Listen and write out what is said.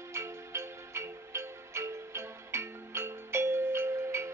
(no speech)